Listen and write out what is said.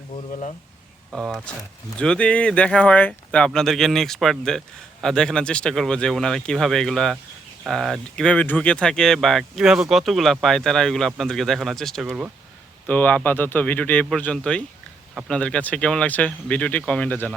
ভোরবেলা। ও আচ্ছা, যদি দেখা হয় তা আপনাদেরকে নেক্সট পার্ট দেখানোর চেষ্টা করব যে ওনারা কিভাবে এগুলা কিভাবে ঢুকে থাকে বা কিভাবে কতগুলা পায় তারা, এগুলো আপনাদেরকে দেখানোর চেষ্টা করব। তো আপাতত ভিডিওটি এই পর্যন্তই। আপনাদের কাছে কেমন লাগছে ভিডিওটি কমেন্টে জানান।